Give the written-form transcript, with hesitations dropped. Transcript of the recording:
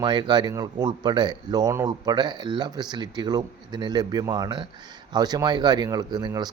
കാര്യങ്ങൾക്ക് ഉൾപ്പെടെ ലോൺ ഉൾപ്പെടെ എല്ലാ ഫെസിലിറ്റികളും ഇതിന് ലഭ്യമാണ്. ആവശ്യമായ കാര്യങ്ങൾക്ക് നിങ്ങൾ.